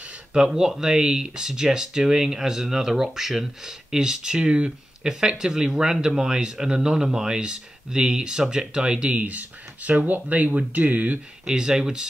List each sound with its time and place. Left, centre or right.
0.5 s speech: centre; by 9.2 s right
9.2 s speech: right
11.4 s speech: centre